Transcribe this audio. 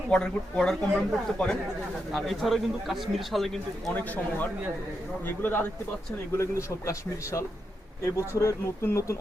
Order confirm করতে পারেন। আর এছাড়াও কিন্তু কাশ্মীরি শালে কিন্তু অনেক সমাহার। এগুলো যা দেখতে পাচ্ছেন এগুলো কিন্তু সব কাশ্মীরি শাল। এবছরের নতুন নতুন।